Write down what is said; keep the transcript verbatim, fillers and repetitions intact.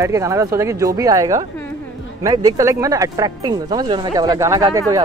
बैठ के गाना गा, सोचा कि जो भी आएगा हम्म हम्म हम्म। मैं देखता, लाइक मैं ना अट्रैक्टिंग, समझ रहे हो ना मैं क्या बोला, गाना गा के कोई।